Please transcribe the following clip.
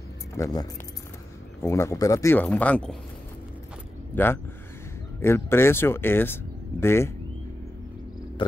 ¿Verdad? Con una cooperativa, un banco. ¿Ya? El precio es de